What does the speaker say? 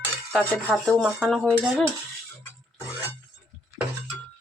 তাতে ভাতেও মাখানো হয়ে যাবে।